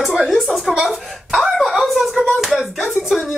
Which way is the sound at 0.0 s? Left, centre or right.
Centre.